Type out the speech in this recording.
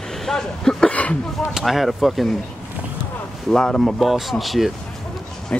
I had a fucking lie to my boss and shit. And